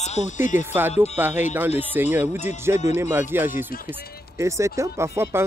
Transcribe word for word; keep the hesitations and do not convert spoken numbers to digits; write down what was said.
Porter des fardeaux pareils dans le Seigneur. Vous dites, j'ai donné ma vie à Jésus-Christ. Et certains parfois pensent